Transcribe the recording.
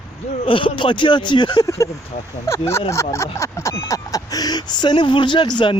Pati atıyor. Sikerim tahtanı. Döverim vallahi. Seni vuracak zannediyor.